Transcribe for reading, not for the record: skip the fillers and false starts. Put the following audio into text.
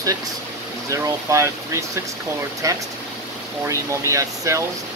60536, call or text, or email me at sales.